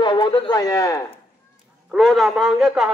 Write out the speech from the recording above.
Wang dezaine, kelona hangge ka.